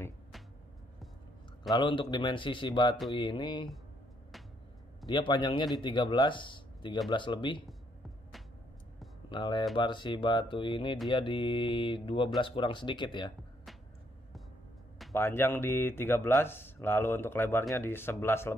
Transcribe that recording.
Lalu untuk dimensi si batu ini, dia panjangnya di 13 lebih. Nah, lebar si batu ini dia di 12 kurang sedikit ya. Panjang di 13, lalu untuk lebarnya di 11 lebih.